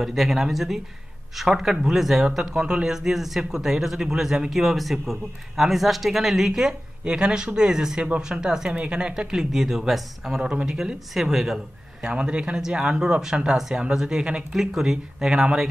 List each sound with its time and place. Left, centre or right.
0.0 s speech: centre
9.3 s speech: centre